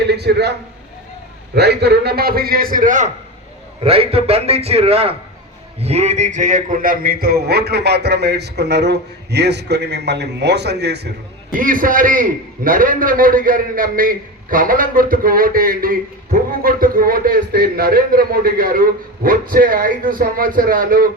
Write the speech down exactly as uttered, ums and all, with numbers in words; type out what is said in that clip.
ఇచ్చిర్రా? రైతు రుణమాఫీ చేసిర్రా? రైతు బంద్ ఇచ్చిర్రా? ఏది చేయకుండా మీతో ఓట్లు మాత్రం వేసుకున్నారు. వేసుకొని మిమ్మల్ని మోసం చేసిర్రు. ఈసారి నరేంద్ర మోడీ గారిని నమ్మి కమలం గుర్తుకు ఓటేయండి. పువ్వు గుర్తుకు ఓటేస్తే నరేంద్ర మోడీ గారు వచ్చే ఐదు సంవత్సరాలు.